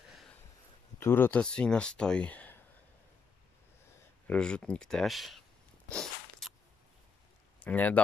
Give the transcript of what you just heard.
Tu rotacyjna stoi. Rozrzutnik też. Nie,